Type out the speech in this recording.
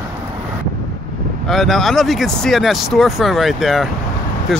All right, now I don't know if you can see on that storefront right there, there's